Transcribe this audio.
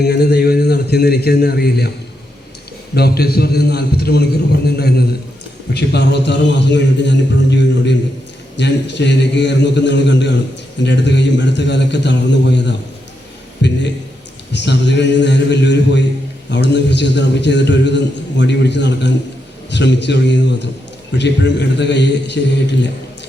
എങ്ങനെ ദൈവം എന്നെ നടത്തിയെന്ന് എനിക്ക് തന്നെ അറിയില്ല. ഡോക്ടേഴ്സ് പറഞ്ഞത് 48 മണിക്കൂർ പറഞ്ഞിട്ടുണ്ടായിരുന്നത്. പക്ഷേ ഇപ്പോൾ 66 മാസം കഴിഞ്ഞിട്ട് ഞാനിപ്പോഴും ജീവനോടെയുണ്ട്. ഞാൻ സ്റ്റേജിലേക്ക് കയറുന്നൊക്കെ നിങ്ങൾ കണ്ടു കാണും. എൻ്റെ ഇടത്തെ കൈയും ഇടത്തെ കാലൊക്കെ തളർന്നു പോയതാണ്. പിന്നെ സർജറി കഴിഞ്ഞ് നേരെ വെല്ലൂർ പോയി. അവിടെ നിന്ന് ഫിസിയോതെറാപ്പി ചെയ്തിട്ട് ഒരുവിധം വടി പിടിച്ച് നടക്കാൻ ശ്രമിച്ചു തുടങ്ങിയെന്ന് മാത്രം. പക്ഷേ ഇപ്പോഴും ഇടത്തെ കൈ ശരിയായിട്ടില്ല.